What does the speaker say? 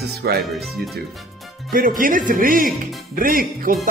Subscribers, YouTube. ¿Pero quién es Rick? Rick,